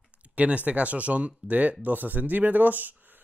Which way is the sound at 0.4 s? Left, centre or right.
Right.